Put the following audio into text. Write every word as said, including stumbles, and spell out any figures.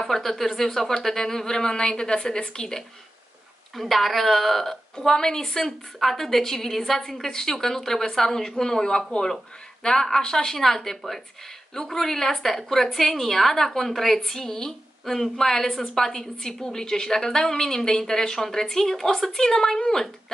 Foarte târziu sau foarte devreme înainte de a se deschide. Dar uh, oamenii sunt atât de civilizați încât știu că nu trebuie să arunci gunoiul acolo. Da? Așa și în alte părți. Lucrurile astea, curățenia, dacă o întreții, în, mai ales în spații publice, și dacă îți dai un minim de interes și o întreții, o să țină mai mult.